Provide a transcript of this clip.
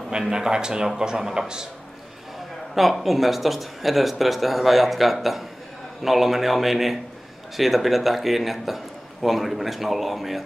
Mennään 8 joukkoon Suomen Cupissa? No mun mielestä tuosta edellisestä pelistä ihan hyvä jatkaa, että 0 meni omiin, niin siitä pidetään kiinni, että huomennakin menisi 0 omiin.